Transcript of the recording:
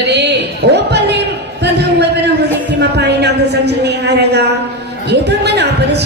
ꯑꯣ ꯄꯂꯦꯝ ꯄꯟꯊꯧ ꯑꯣꯏꯕꯅ ꯍꯧꯖꯤꯛꯇꯤ ꯃꯄꯥ ꯏꯅꯥꯛꯇ ꯆꯪꯁꯤꯜꯂꯦ ꯍꯥꯏꯔꯒ ꯌꯦꯇꯪꯕꯅ।